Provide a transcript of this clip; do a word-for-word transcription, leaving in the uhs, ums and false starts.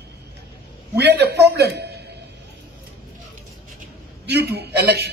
We had a problem due to election.